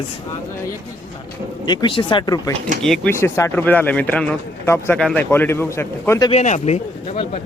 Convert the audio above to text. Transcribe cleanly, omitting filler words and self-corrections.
2160 रुपये. ठीक आहे, 2160 रुपये झाला मित्रांनो. टॉपचा कांदा आहे, क्वालिटी बघू शकता. कोणतं बियाणं आहे आपली? डबल.